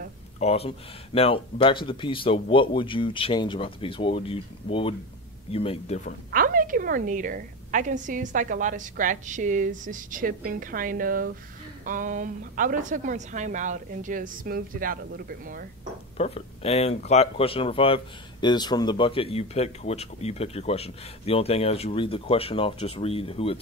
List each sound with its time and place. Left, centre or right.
0.4 s speech: left
6.3 s a woman's voice: right
16.2 s speech: left